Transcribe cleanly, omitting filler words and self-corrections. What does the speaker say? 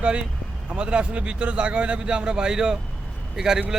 গাড়ি আমাদের আসলে ভিতরে জায়গা হয় না বিধে আমরা বাইরেও এই গাড়িগুলো।